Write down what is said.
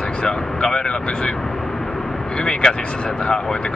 Ja kaverilla pysyi hyvin käsissä se, että hän hoiti.